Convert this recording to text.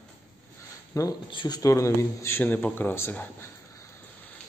Ну, цю сторону він ще не покрасив.